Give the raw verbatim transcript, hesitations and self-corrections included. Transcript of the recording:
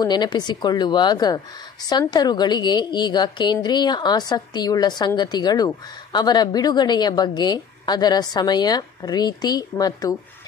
ನೆನಪಿಸಿಕೊಳ್ಳುವಾಗ ಸಂತರುಗಳಿಗೆ ಈಗ ಕೇಂದ್ರೀಯ ಆಸಕ್ತಿಯುಳ್ಳ ಸಂಗತಿಗಳು ಅವರ ಬಿಡುಗಡೆಯ ಬಗ್ಗೆ, ಅದರ ಸಮಯ, ರೀತಿ ಮತ್ತು.